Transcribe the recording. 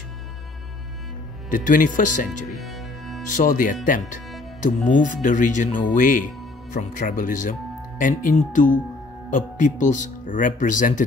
The 21st century saw the attempt to move the region away from tribalism and into a people's representative.